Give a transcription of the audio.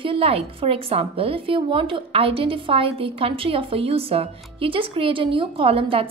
You like. For example, if you want to identify the country of a user, you just create a new column that